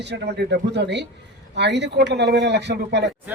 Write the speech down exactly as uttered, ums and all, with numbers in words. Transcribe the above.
ఇచ్చినటువంటి డబ్బుతోని ఆ ఐదు కోట్ల నలభై నాలుగు లక్షల రూపాయల.